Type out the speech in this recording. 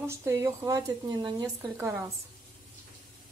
Потому что ее хватит не на несколько раз.